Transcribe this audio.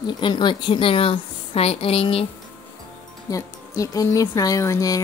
Chicken को अच्छी तरह फ्राई करेंगे। जब चिकन भी फ्राई हो जाएगा।